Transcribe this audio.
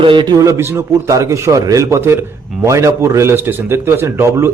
এটি হলো বিষ্ণুপুর তারকেশ্বর রেলপথের ময়নাপুর রেলওয়ে স্টেশন। দেখতে পাচ্ছেন W